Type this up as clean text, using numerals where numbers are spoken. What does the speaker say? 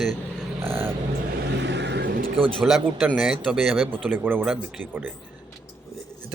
কেউ ঝোলা গুড়টা নেয় তবে এভাবে বোতলে করে ওরা বিক্রি করে। এতে।